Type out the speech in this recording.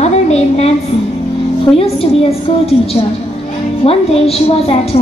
Mother named Nancy, who used to be a school teacher. One day she was at home.